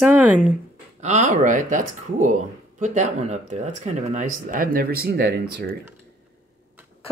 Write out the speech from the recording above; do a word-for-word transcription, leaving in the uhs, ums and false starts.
Sun. All right, that's cool. Put that one up there. That's kind of a nice... I've never seen that insert.